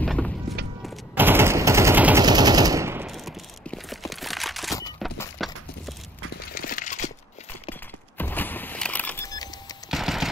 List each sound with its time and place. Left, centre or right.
0.0 s music: centre
0.8 s machine gun: centre
4.9 s a sound: centre
6.5 s a sound: left
8.2 s power windows: centre
9.8 s machine gun: centre